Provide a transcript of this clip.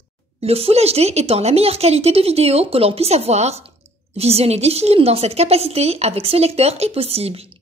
Le Full HD étant la meilleure qualité de vidéo que l'on puisse avoir, visionner des films dans cette capacité avec ce lecteur est possible.